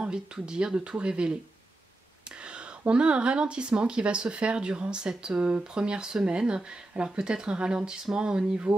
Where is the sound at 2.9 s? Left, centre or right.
Right.